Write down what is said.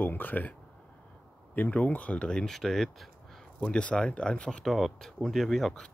Funke im Dunkel drin steht und ihr seid einfach dort und ihr wirkt.